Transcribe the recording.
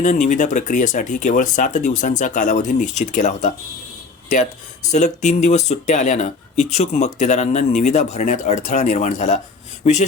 निविदा प्रक्रियेसाठी केवळ 7 दिवसांचा कालावधी निश्चित केला होता. त्यात सलग 3 दिवस सुट्ट्या आल्यानं इच्छुक मक्तेदारांना निविदा भरण्यात अडथळा निर्माण झाला. विशेष.